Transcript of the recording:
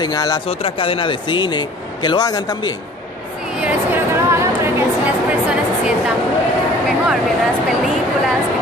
A las otras cadenas de cine, que lo hagan también. Sí, yo les quiero que lo hagan para que así las personas se sientan mejor viendo las películas.